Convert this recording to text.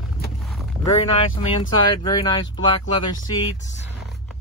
Very nice on the inside, very nice black leather seats.